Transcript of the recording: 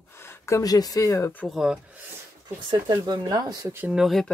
Comme j'ai fait pour cet album-là, ceux qui n'auraient pas.